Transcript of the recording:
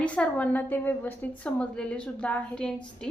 आणि सर्वांना ते व्यवस्थित समजलेले सुद्धा आहे.